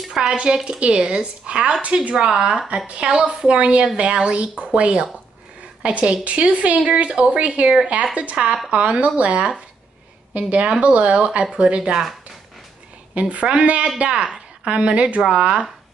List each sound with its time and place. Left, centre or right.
0.1 s speech: centre
3.4 s a woman's voice: right
13.1 s speech: right